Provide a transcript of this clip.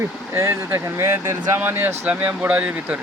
এই যে দেখেন মেয়েদের জামা নিয়ে আসলাম এমব্রয়ডারির ভিতরে।